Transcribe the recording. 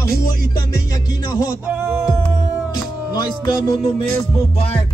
Rua e também aqui na roda. Nós estamos no mesmo barco.